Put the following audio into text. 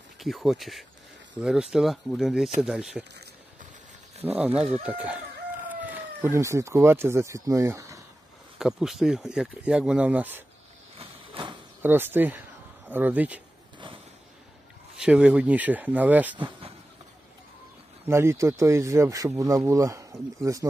Які хочеш. Виростила, будемо дивитися далі. Ну, а в нас отаке. Будемо слідкувати за цвітною капустою, як вона в нас росте, родить. Ще вигодніше на весну. На літо, то є вже, щоб вона була весною.